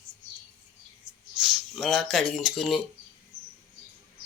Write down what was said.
మళ్ళా కడిగించుకుని.